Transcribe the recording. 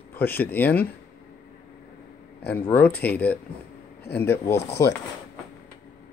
Push it in and rotate it, and it will click.